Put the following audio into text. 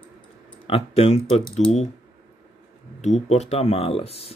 a tampa do porta-malas.